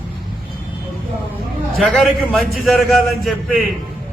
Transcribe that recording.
జగన్కి మంచి జరగాలని చెప్పి.